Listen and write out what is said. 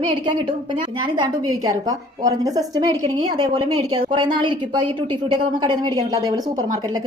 മേടിക്കാൻ കിട്ടും. ഇപ്പൊ ഞാൻ ഇതാണ്ട് ഉപയോഗിക്കാറ്. ഇപ്പൊ ഓറഞ്ചിന്റെ സെസ്റ്റ് മേടിക്കണമെങ്കിൽ അതേപോലെ മേടിക്കാതെ കുറെ നാളിരിക്കും. ഇപ്പൊ ഈ ടൂട്ടി ഫ്രൂട്ടി ഒക്കെ നമുക്ക് കടയിൽ നിന്ന് മേടിക്കാൻ പറ്റില്ല. അതേപോലെ സൂപ്പർ മാർക്കറ്റിലൊക്കെ.